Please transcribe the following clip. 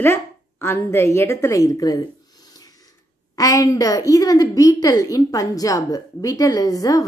அந்த இடத்துல இருக்கிறது. அண்ட் இது வந்து Beetal in Punjab. Beetal is a